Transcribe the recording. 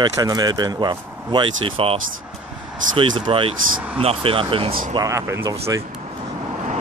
I came down the hairpin, well, way too fast. Squeezed the brakes, nothing happened. Well, it happened, obviously.